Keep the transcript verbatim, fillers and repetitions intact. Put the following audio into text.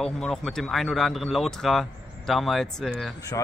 Auch immer noch mit dem ein oder anderen Lauterer damals. Äh, Schade.